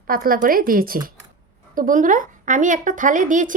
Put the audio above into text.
পাতলা করে দিয়েছি। তো বন্ধুরা, আমি একটা থালে দিয়েছি।